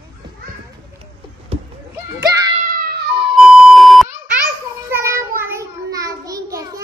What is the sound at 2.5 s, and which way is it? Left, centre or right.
Music, right.